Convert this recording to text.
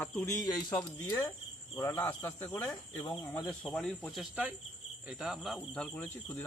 হাতুড়ি এইসব দিয়ে ঘোড়াটা আস্তে আস্তে করে এবং আমাদের সবারই প্রচেষ্টায় এটা আমরা উদ্ধার করেছি। ক্ষুদিরাম।